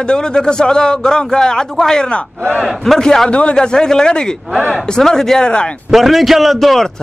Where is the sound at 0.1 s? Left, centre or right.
Centre.